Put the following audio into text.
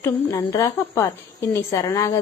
நன்றாக பார். என்னை சரணாகதி.